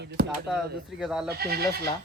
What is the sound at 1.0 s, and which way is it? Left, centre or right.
Speech, centre.